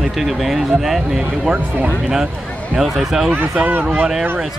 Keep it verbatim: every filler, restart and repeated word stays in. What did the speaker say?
They took advantage of that, and it, it worked for them, you know. You know, if they overthrow it or whatever, it's